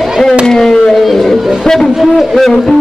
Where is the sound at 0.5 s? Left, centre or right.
Centre.